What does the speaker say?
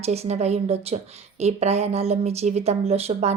చేసినవి అయి ఉండొచ్చు. ఈ ప్రయాణాలు మీ జీవితంలో శుభాన్ని.